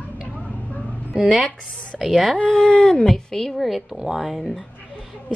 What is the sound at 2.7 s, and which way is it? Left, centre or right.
Speech, left.